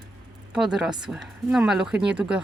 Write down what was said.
Podrosły. No maluchy niedługo.